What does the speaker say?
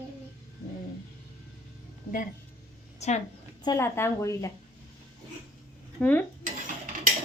धर. छान. चला आता आंघोळीला. हम्म?